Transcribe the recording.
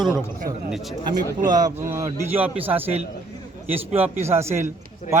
निश्चित. आम्ही DG office असेल, SP office असेल.